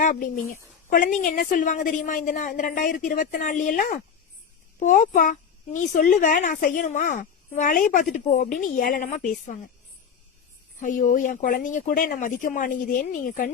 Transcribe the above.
அப்படிம்பீங்க. குழந்தைங்க என்ன சொல்லுவாங்க தெரியுமா? இந்த 2024 எல்லாம் போப்பா, நீ சொல்லுவ நான் செய்யணுமா, வேலையை பார்த்துட்டு போ அப்படின்னு ஏளனமா பேசுவாங்க. ஐயோ, என் குழந்தைங்க கூட என்ன மதிக்க மாட்டேங்குதேன்னு நீங்க.